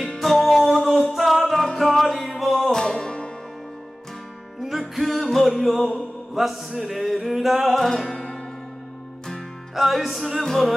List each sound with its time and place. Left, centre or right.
0.2 s music: centre
2.7 s music: centre
4.6 s music: centre
5.0 s a capella: centre
5.9 s mantra: centre
6.7 s music: centre
7.8 s music: centre
9.8 s music: centre
10.4 s music: centre